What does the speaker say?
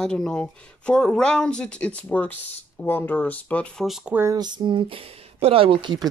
I don't know. For rounds it works wonders, but for squares, but I will keep it.